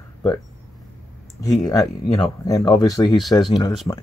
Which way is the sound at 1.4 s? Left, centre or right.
Centre.